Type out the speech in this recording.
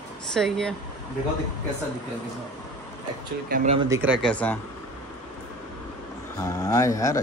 सही है। देखो कैसा दिख रहा है, देखो एक्चुअल कैमरा में दिख रहा है कैसा है। हाँ यार।